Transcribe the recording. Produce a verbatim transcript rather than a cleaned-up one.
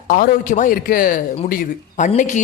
ஆரோக்கியமா இருக்க முடியுது. அன்னைக்கு.